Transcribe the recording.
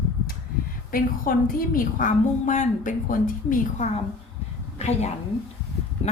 เป็นคนที่มีความมุ่งมั่น เป็นคนที่มีความ ขยัน